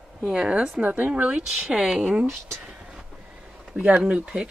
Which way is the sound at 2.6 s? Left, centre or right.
Centre.